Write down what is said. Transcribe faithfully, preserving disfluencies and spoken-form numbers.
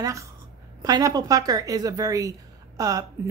Pineapple Pucker is a very uh,